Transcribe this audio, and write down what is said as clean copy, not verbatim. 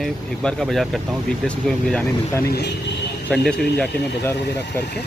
एक बार का बाज़ार करता हूँ, वीकडेज में तो मुझे जाने मिलता नहीं है। संडेज के दिन जाके मैं बाज़ार वगैरह करके।